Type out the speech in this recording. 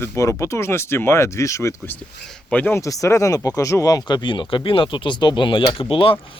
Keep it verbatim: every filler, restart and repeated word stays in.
Відбору потужності, має дві швидкості. Пойдемте всередину, покажу вам кабіну. Кабіна тут оздоблена, як і була.